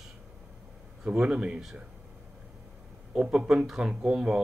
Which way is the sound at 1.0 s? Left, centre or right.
Centre.